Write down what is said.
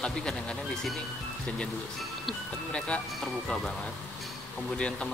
Tapi kadang-kadang di sini janjian dulu sih. Tapi mereka terbuka banget. Kemudian.